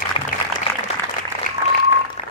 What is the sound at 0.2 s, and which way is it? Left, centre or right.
Applause, left.